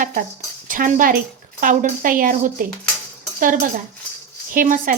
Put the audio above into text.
जातात, छान बारीक पावडर तयार होते. तर बघा, हे मसाले.